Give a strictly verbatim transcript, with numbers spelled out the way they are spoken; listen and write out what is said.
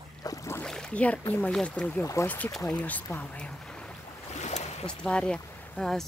Jer ima još drugih gosti koji još spavaju. U stvari,